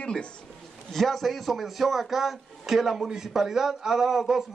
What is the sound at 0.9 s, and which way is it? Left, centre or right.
A man's voice, centre.